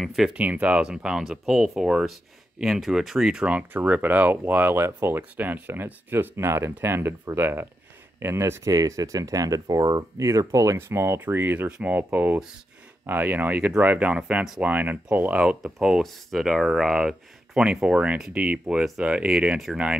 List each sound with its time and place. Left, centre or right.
0.0 s speech: centre
0.3 s speech: right
3.4 s speech: right
4.7 s speech: right
10.2 s speech: right
10.8 s speech: right
11.1 s speech: right
14.1 s speech: centre
14.6 s speech: right
15.6 s speech: centre
19.3 s speech: centre